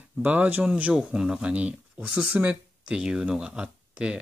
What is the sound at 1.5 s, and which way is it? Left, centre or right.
Speech, right.